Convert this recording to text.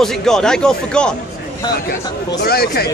Is it God? I go for God. Okay. All right, okay.